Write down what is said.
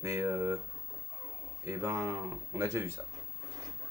Mais eh ben, on a déjà vu ça.